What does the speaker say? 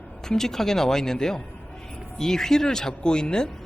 큼직하게 나와 있는데요. 이 휠을 잡고 있는